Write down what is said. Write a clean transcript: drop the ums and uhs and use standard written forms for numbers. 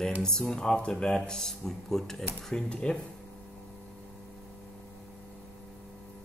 Then soon after that, we put a printf.